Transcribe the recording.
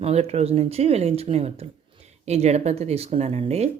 మొదటి రోజు నుంచి వెలిగించుకునే ఒత్తులు. ఈ జడపత్తి తీసుకున్నానండి.